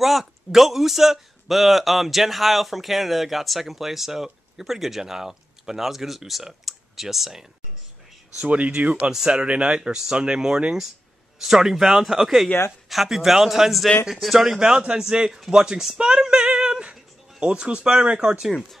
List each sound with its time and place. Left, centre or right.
0.0 s a man's voice: centre
8.5 s a man's voice: right
16.0 s female singing: centre
17.4 s speech: centre